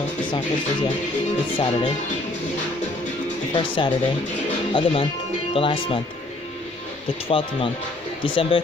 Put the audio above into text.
It's not Christmas yet. It's Saturday. The first Saturday of the month, the last month, the 12th month, December.